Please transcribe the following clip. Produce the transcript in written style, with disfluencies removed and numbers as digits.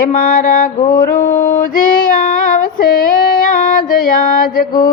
મારા ગુરુજી આવશે આજ આજ.